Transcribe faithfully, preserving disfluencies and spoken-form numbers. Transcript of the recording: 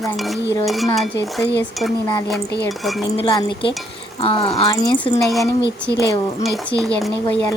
దాన్ని ఈరోజు నా చేతితో చేసుకొని తినాలి అంటే ఏడిపోతుంది. ఇందులో అందుకే ఆనియన్స్ ఉన్నాయి కానీ మిర్చి లేవు. మిర్చి ఇవన్నీ కొయ్యాలి.